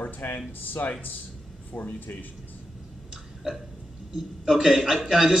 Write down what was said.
Or 10 sites for mutations. Okay, can I just